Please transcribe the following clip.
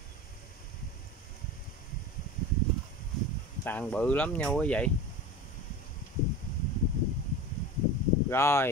Tàn bự lắm nha quý vị. Rồi.